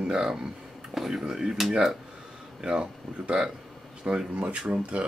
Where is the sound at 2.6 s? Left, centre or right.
Right.